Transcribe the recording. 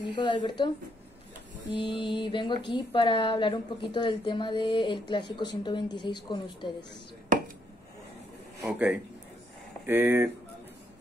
Hijo de Alberto, y vengo aquí para hablar un poquito del tema del Clásico 126 con ustedes. Ok.